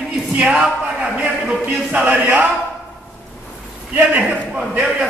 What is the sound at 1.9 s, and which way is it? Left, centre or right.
Speech, right.